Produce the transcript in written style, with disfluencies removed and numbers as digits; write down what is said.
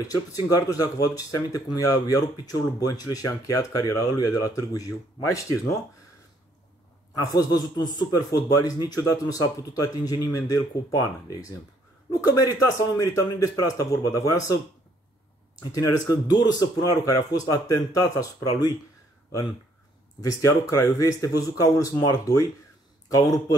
Cel puțin Gardoș, dacă vă aduceți aminte cum i-a rupt piciorul băncile și a încheiat cariera ăluia de la Târgu Jiu. Mai știți, nu? A fost văzut un super fotbalist, niciodată nu s-a putut atinge nimeni de el cu o pană, de exemplu. Nu că merita sau nu merita, nu e despre asta vorba, dar voiam să tineresc că Doru Săpunaru, care a fost atentat asupra lui în vestiarul Craiovei, este văzut ca un smardoi, ca un rupător.